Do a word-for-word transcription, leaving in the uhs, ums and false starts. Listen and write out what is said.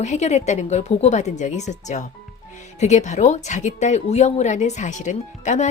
해결했다는 걸 보고받은 적이 있었죠. 그게 바로 자기 딸 우영우라는 사실은 까마.